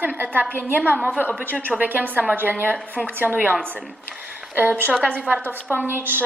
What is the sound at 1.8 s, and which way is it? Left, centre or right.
Speech, right.